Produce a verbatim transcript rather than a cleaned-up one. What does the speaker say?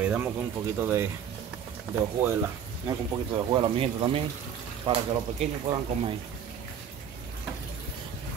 Le damos con un poquito de, de hojuela, con un poquito de hojuela, mi gente, también, para que los pequeños puedan comer.